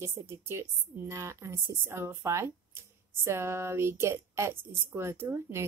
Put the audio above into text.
Just substitute 6 over 5. So we get x is equal to